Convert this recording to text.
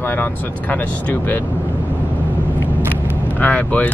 Light on, so it's kind of stupid. All right, boys.